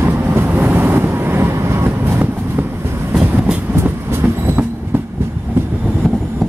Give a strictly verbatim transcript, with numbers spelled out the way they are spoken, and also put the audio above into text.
(no speech)